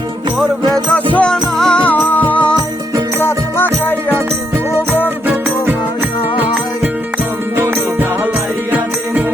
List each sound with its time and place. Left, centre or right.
0.7 s music: centre
1.8 s music: left
3.2 s music: left
5.2 s music: right
7.5 s music: right